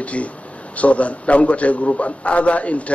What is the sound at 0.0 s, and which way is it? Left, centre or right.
A man's voice, left.